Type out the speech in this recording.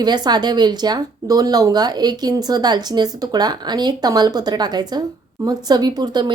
हिरव्या साध्या वेलच्या, 2 लवंगा, 1 इंच दालचिनीचा तुकडा आणि एक तमालपत्र टाकायचं. मग चवीपुरतं.